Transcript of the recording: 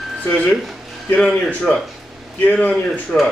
Suzu, get on your truck. Get on your truck.